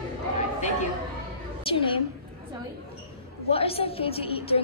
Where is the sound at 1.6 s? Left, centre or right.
Centre.